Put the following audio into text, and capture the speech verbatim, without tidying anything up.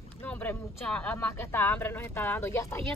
No, hombre, mucha, más que esta hambre nos está dando. Ya está yendo.